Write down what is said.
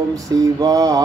சிவாய.